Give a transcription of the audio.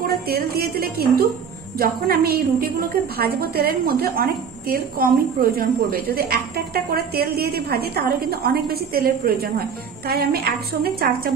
করে তেল দিয়ে দিলে কিন্তু যখন আমি এই রুটিগুলোকে ভাজবো তেলের মধ্যে অনেক তেল কমই প্রয়োজন পড়বে। যদি একটা একটা করে তেল দিয়ে দিয়ে ভাজি তাহলে কিন্তু অনেক বেশি তেলের প্রয়োজন হয়। তাই আমি একসঙ্গে 4 চামচ।